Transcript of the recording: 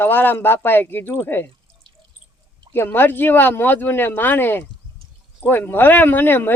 સવારામ બાપાએ કીધું છે કે મરજીવા મોજુને માણે કોઈ મળે મને.